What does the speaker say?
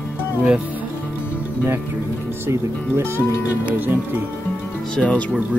with nectar. You can see the glistening in those empty cells where